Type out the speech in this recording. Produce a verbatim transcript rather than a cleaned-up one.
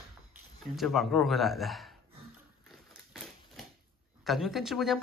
这网购回来的，感觉跟直播间。